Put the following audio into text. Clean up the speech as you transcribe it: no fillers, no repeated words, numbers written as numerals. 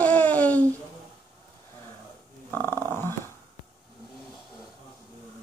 Yay! Oh.